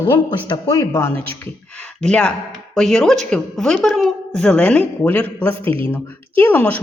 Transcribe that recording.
Ось такої баночки. Для огірочків виберемо зелений колір пластиліну. Ділимо.